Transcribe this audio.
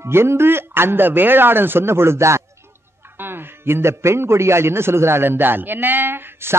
என்று அந்த வேளாளன் சொன்ன பொழுதுதான் இந்த பெண் கொடியாள் என்ன சொல்கிறாள் என்றால், என்ன?